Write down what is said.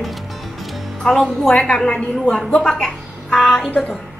Kalau gue karena di luar, gue pakai itu tuh.